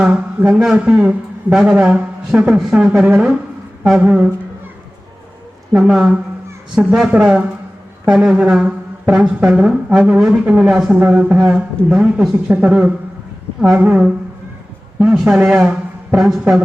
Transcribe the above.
ಗಂಗಾವತಿ ಭಾಗದ ಕ್ಷೇತ್ರ ಶಿಕ್ಷಣಾಧಿಕಾರಿಗಳು ಹಾಗೂ ನಮ್ಮ ಸಿದ್ದಾಪುರ ಕಾಲೇಜಿನ ಪ್ರಾಂಶುಪಾಲರು ಹಾಗೂ ವೇದಿಕೆ ಮೇಲೆ ಆಸೀನರಾದಂತಹ ದೈಹಿಕ ಶಿಕ್ಷಕರು ಹಾಗೂ ಈ ಶಾಲೆಯ ಪ್ರಾಂಶುಪಾಲರು.